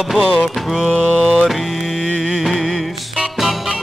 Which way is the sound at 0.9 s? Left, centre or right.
Centre.